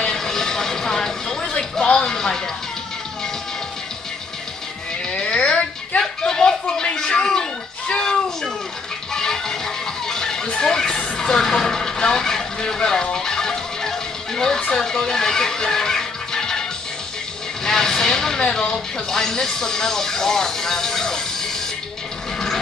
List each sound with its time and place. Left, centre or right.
0.0 s vehicle: centre
1.9 s music: left
5.1 s a sound: left
9.1 s music: centre
10.5 s a sound: centre
14.8 s music: centre
17.6 s speech: centre